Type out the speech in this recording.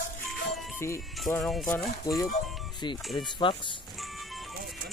Si kuno kuyog si Rich Fox.